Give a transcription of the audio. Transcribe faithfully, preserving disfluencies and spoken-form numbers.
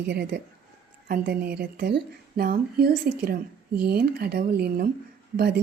அந்த நேரத்தில் நாம் யோசிக்கிறோம், ஏன் கடவுள் இன்னும் பதில்.